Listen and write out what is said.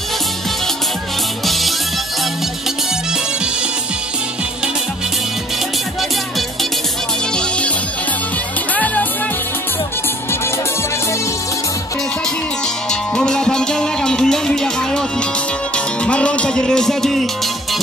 Kobla tabjalla kam guyyaan guyyaa kaayooti. Marroon tajirreessati.